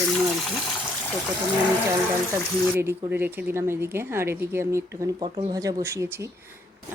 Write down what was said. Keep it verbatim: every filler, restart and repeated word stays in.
জন্য আর কি। তো প্রথমে আমি চাল ডালটা ধুয়ে রেডি করে রেখে দিলাম এদিকে। আর এদিকে আমি একটুখানি পটল ভাজা বসিয়েছি।